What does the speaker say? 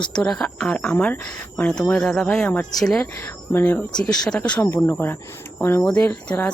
সুস্থ রাখা আর আমার মানে তোমার দাদাভাই আমার ছেলের মানে চিকিৎসাটাকে সম্পূর্ণ করা। মানে ওদের যারা।